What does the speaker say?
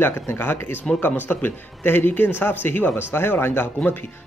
लियाकत ने कहा कि इस मुल्क का मुस्तकबिल तहरीक इंसाफ से ही वाबस्ता है और आइंदा हुकूमत भी।